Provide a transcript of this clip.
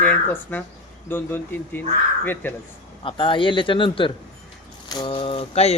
एंडपासनं दोन दोन तीन तीन वेतेलच. आता येल्याच्या नंतर काय?